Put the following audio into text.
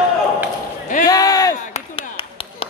Yes. Gitulah.